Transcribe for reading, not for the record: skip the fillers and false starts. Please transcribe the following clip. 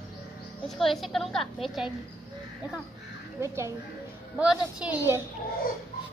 इसको ऐसे करूँगा बैठ जाएगी, देखा बैठ जाएगी, बहुत अच्छी है ये।